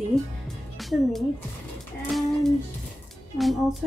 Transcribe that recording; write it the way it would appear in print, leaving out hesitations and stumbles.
The meat, and I'm also